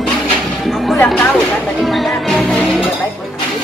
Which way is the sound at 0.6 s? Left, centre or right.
Centre.